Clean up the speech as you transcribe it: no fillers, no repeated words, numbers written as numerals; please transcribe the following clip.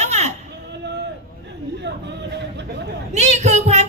อ่ะ นี่คือความ